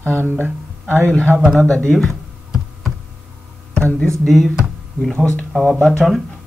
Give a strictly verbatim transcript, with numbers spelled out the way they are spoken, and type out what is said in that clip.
And I will have another div, and this div will host our button.